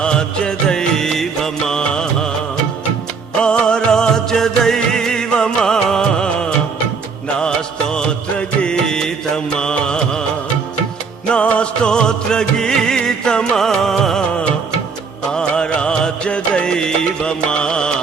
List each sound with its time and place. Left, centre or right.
0.0 s music: centre
3.6 s music: centre
11.3 s music: left
15.3 s music: centre